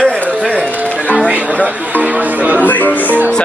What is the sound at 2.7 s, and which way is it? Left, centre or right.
Speech, left.